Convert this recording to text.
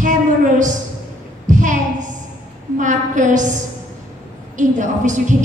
Cameras, pens, markers in the office. You can